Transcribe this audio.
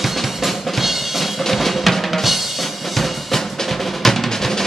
(no speech)